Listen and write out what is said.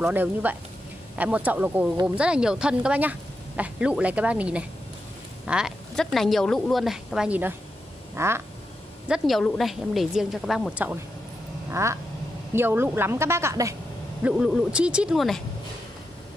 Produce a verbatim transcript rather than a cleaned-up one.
Nó đều như vậy. Đấy, một chậu là gồm rất là nhiều thân các bác nhá. Đây, lụ này các bác nhìn này. Đấy, rất là nhiều lụ luôn này, các bác nhìn đây. Đó. Rất nhiều lụ đây, em để riêng cho các bác một chậu này. Đó. Nhiều lụ lắm các bác ạ. Đây, lụ lụ lụ chi chít luôn này.